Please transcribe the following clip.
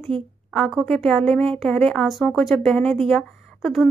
थी। आंखों के प्याले में ठहरे आंसुओं को जब बहने दिया तो।